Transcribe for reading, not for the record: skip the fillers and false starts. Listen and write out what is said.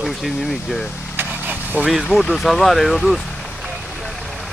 Nu știm nimic ce. O venit smurdul, salvare, i-o dus.